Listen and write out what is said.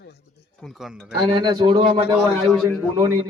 અને એને છોડવા માટે હું આવ્યું છે, ગુનો નહીં.